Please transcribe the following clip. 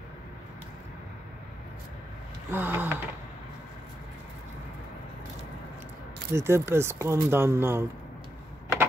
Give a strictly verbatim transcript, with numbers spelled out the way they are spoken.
Ah. The tempest come down now.